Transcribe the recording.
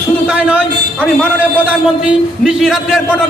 শুধু তাই নয়, আমি মাননীয় প্রধানমন্ত্রী নিশি রাত্রের পটল।